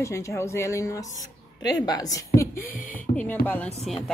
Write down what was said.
Gente, já usei ali umas 3 bases. E minha balancinha tá.